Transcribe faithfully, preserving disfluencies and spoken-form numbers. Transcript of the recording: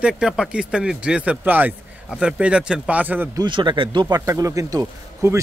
প্রত্যেকটা পাকিস্তানি ড্রেসের প্রাইস আপনারা পেয়ে যাচ্ছেন পাঁচ হাজার দুইশো টাকায়। দোপাট্টাগুলো কিন্তু খুবই।